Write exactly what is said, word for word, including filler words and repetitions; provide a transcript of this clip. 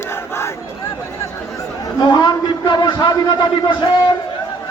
মহান বিপ্লব স্বাধীনতা দিবসের।